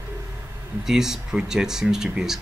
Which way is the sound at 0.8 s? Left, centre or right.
Centre.